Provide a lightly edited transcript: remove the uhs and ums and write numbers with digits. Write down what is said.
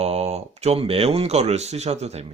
좀 매운 거를 쓰셔도 됩니다.